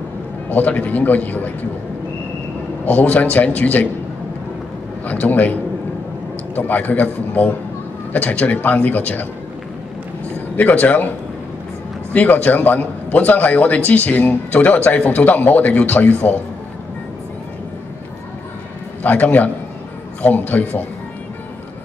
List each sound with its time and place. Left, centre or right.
0.5 s a man's voice: left
2.8 s a man's voice: left
5.0 s a man's voice: left
10.5 s a man's voice: left
12.1 s a man's voice: left
19.0 s a man's voice: left